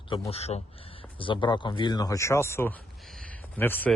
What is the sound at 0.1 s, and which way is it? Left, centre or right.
Speech, centre.